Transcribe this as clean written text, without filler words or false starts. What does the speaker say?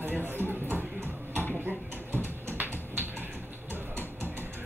Merci.